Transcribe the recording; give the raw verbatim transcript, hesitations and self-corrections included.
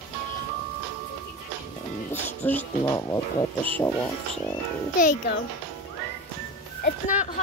This does not look like a show-off, sadly. There you go. It's not hard.